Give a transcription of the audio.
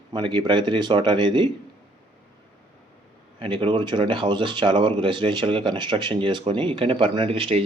మనకి ప్రగతి రిసార్ట్ అనేది. అండ్ ఇక్కడ కూడా చూడండి, హౌసెస్ చాలా వరకు రెసిడెన్షియల్గా కన్స్ట్రక్షన్ చేసుకొని ఇక్కడనే పర్మనెంట్గా స్టే.